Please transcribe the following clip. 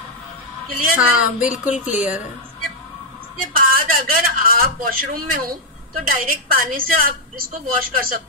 Clear है? हाँ, बिल्कुल क्लियर है। इसके बाद अगर आप वॉशरूम में हो तो डायरेक्ट पानी से आप इसको वॉश कर सकते।